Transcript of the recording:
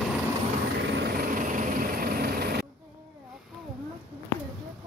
아까 엄마 그렇게 얘기했.